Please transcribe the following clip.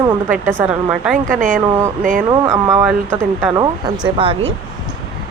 ముందు పెట్టేశారనమాట. ఇంకా నేను అమ్మ వాళ్ళతో తింటాను కొంతసేపు ఆగి.